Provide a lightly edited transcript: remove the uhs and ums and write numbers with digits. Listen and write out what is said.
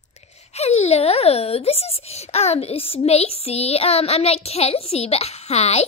Hello, this is Macy. I'm not Kelsey, but hi,